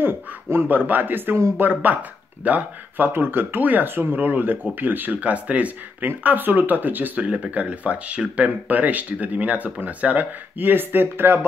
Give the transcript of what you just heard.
Un bărbat este un bărbat. Da? Faptul că tu îi asumi rolul de copil și îl castrezi prin absolut toate gesturile pe care le faci și îl pempărești de dimineață până seara, este treaba.